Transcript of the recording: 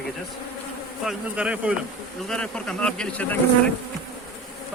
Çekeceğiz. Bakın ızgarayı koydum. Izgarayı korkan abi gel içeriden göstereyim.